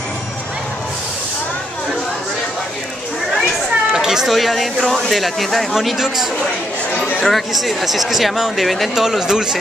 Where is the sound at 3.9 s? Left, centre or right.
Centre.